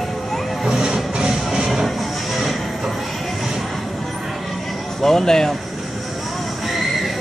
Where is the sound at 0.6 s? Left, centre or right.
Centre.